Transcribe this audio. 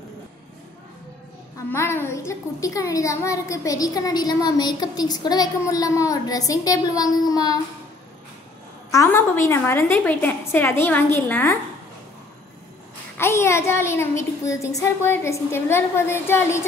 அம்மா, நம்ம வீட்டில் குட்டி கண்ணாடி தாம்மா இருக்குது, பெரிய கண்ணாடி இல்லைம்மா. மேக்கப் திங்ஸ் கூட வைக்க முடியலம்மா. ஒரு ட்ரெஸ்ஸிங் டேபிள் வாங்குங்கம்மா. ஆமாம் பவி, நான் மறந்தே போயிட்டேன். சரி, அதையும் வாங்கிடலாம். ஐயா ஜாலி, நம்ம வீட்டுக்கு புது திங்ஸ் வர போகுது, ட்ரெஸ்ஸிங் டேபிள் வர போகுது, ஜாலி.